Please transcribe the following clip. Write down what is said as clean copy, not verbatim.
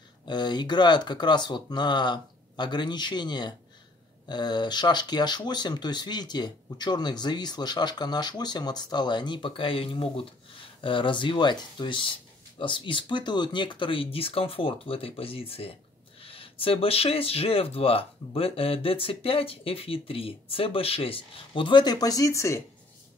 Играют как раз вот на ограничение шашки h8. То есть, видите, у черных зависла шашка на h8, отстала, они пока ее не могут развивать. То есть испытывают некоторый дискомфорт в этой позиции. cb6, gf2, dc5, fe3, cb6. Вот в этой позиции.